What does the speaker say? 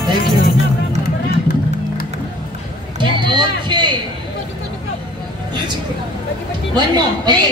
Thank you. Okay. One more. Okay.